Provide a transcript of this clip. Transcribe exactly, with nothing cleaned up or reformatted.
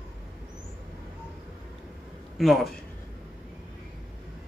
Nove.